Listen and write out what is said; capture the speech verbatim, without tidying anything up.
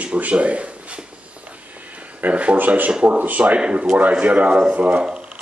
Per se. And of course, I support the site with what I get out of uh,